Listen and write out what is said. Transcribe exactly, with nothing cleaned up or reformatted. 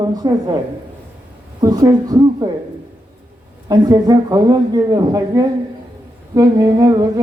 कमतरता आहे, कुठे चूक आहे आणि त्याच्या खोलात गेलं पाहिजे. तो निर्णय बदल.